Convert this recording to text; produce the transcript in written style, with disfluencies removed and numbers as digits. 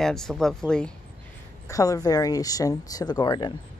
Adds a lovely color variation to the garden.